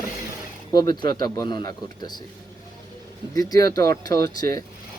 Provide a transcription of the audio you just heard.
পবিত্রতা বর্ণনা করতেছে। দ্বিতীয়ত অর্থ হচ্ছে,